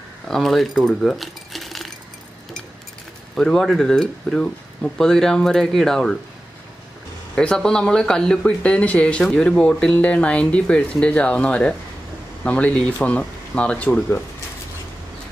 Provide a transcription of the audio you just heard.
നമ്മൾ ഇട്ട് കൊടുക്കുക. ഒരുപാട് ഇടരുത്, ഒരു 30 ഗ്രാം വരെയൊക്കെ ഇടാവുള്ളൂ ഗൈസ്. അപ്പോൾ നമ്മൾ കല്ലുപ്പ് ഇട്ടതിന് ശേഷം ഈ ഒരു ബോട്ടിലിന്റെ 90% ആവുന്ന വരെ നമ്മൾ ഈ ലീഫൊന്ന് നിറച്ചു കൊടുക്കുക.